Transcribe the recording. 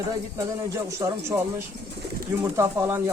Gitmeden önce kuşlarım çoğalmış. Yumurta falan.